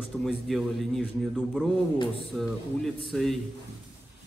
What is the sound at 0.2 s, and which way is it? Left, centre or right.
Speech, centre.